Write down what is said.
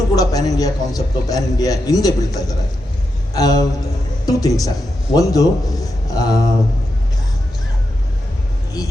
ಕೂಡ PAN India concept, PAN India ಹಿಂದೆ ಬೀಳ್ತಾ ಇದ್ದಾರೆ. Two things sir. ಒಂದು